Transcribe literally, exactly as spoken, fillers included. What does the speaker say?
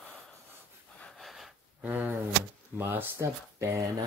Hmm, must have been a